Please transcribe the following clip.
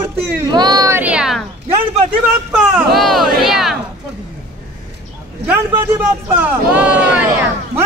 Morya. Ganpati Bappa Morya. Ganpati Bappa Morya.